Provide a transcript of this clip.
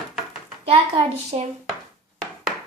Gel kardeşim.